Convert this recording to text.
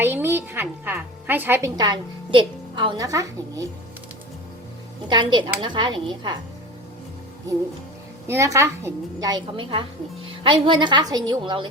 ช้มีดหั่นค่ะ ให้ใช้เป็นการเด็ดเอานะคะ อย่างนี้ เป็นการเด็ดเอานะคะ อย่างนี้ค่ะ เห็น นี่นะคะ เห็นใยเขาไหมคะนี่ให้เพื่อนนะคะ ใช้นิ้วของเราเลย